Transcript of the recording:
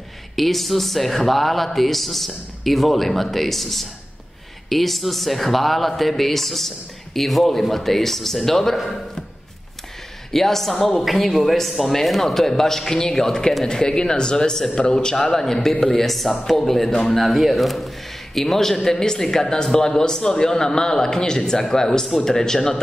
Isuse, hvala ti, Isuse, i volimo te, Isuse. Isuse, hvala tebi, Isuse, i volimo te, Isuse. Dobro. Ja sam ovu knjigu već spomenuo, to je baš knjiga od Kenneth Hagina, zove se Proučavanje Biblije sa pogledom na vjeru. I možete misliti kad nas blagoslovi ona mala knjižica koja je usput rečeno.